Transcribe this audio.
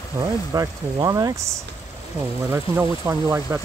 Alright, back to 1x. Oh, well, let me know which one you like better.